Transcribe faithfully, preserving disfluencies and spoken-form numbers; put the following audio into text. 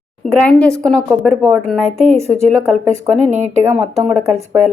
Grind చేసుకున్న కొబ్బరి పౌడర్ని అయితే ఈ సుజీలో కలిపేసుకొని నీట్గా మొత్తం కూడా కలిసిపోయేలా.